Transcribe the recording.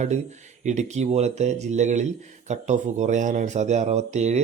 ഇടുക്കി പോലത്തെ ജില്ലകളിൽ cut off കുറയാനാണ് സാധ്യത. 67.